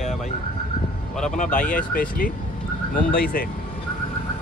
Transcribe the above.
है भाई। और अपना भाई है स्पेशली मुंबई से।